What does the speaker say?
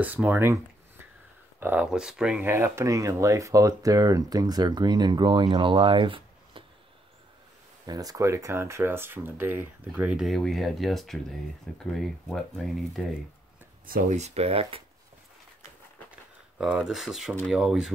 This morning, with spring happening and life out there and things are green and growing and alive. And it's quite a contrast from the gray day we had yesterday, the gray, wet, rainy day. Sully's back. This is from the Always.